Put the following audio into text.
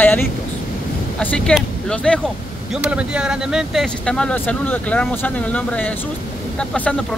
Calladitos. Así que los dejo. Dios me lo bendiga grandemente. Si está malo de salud, lo declaramos sano en el nombre de Jesús. Está pasando